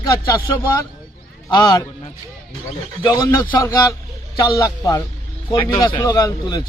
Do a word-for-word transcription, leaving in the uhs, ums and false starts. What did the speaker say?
চারশো পার আর জগন্নাথ সরকার চার লাখ পার, কর্মীরা স্লোগান তুলেছে।